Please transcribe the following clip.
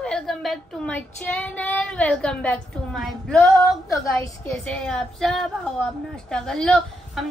Welcome back to my channel, welcome back to my blog. तो guys कैसे हैं आप सब? आओ आप नाश्ता कर लो। हम।